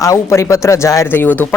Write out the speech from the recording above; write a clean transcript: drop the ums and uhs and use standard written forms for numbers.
આવું પરિપત્ર જાહેર થયું હતું.